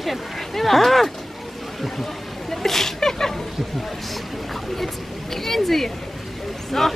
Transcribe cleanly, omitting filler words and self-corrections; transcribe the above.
Ah. Komm, jetzt gehen Sie. So.